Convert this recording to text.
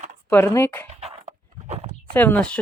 в парник. Це в нас щось.